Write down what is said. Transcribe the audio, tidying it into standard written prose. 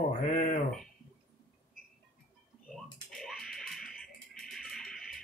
Morreu.